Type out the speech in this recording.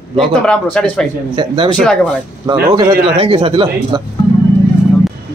एकदम राम्रो, सेटिस्फाइड। दामी। खुसी लाग्यो मलाई। ल ल, ओके साथी, ल thank you साथी, ल ल।